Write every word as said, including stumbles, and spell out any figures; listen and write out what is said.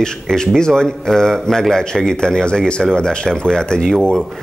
Is, és bizony meg lehet segíteni az egész előadás tempóját egy jól.